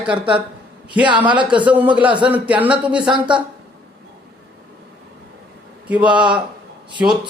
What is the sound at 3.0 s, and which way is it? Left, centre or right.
Speech, centre.